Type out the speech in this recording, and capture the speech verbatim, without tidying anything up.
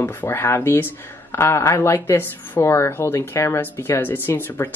Before have these. Uh, I like this for holding cameras because it seems to protect.